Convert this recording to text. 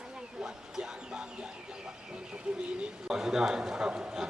วัดย่านบางใหญ่จังหวัดนนทบุรีนี้ ให้ได้นะครับ